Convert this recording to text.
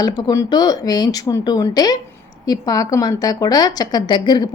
కలుపుకుంటూ వేయించుకుంటూ ఉంటే ఈ పాకం అంతా కూడా చక్కగా దగ్గరికి.